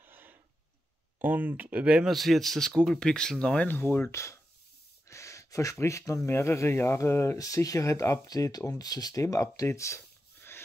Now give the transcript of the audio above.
Und wenn man sich jetzt das Google Pixel 9 holt, verspricht man mehrere Jahre Sicherheit, Update und System-Updates.